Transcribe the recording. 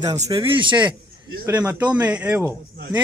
Sve više, prema tome, evo,